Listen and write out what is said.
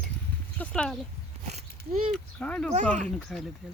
कसं लागले? काय लोक आवडीनं खायला त्याला.